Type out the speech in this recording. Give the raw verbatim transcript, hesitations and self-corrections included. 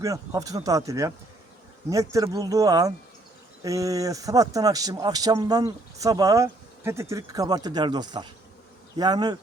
Bugün hafta sonu tatili. Nektar bulduğu an e, sabahtan akşam, akşamdan sabaha petekleri kabartır değerli dostlar. Yani.